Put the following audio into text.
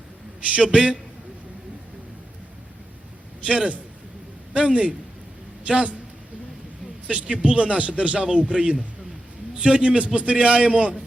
Щоби через певний час все ж таки була наша держава Україна. Сьогодні ми спостерігаємо.